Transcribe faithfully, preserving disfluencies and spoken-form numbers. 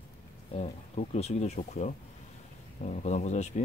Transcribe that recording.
예, 도끼로 쓰기도 좋고요. 어, 그 다음 보다시피.